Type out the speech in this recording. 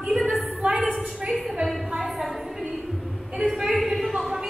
Even the slightest trace of any pious activity, it is very difficult for me.